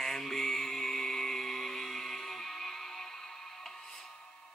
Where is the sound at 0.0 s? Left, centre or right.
Centre.